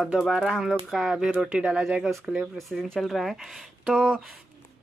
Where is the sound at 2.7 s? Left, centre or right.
Centre.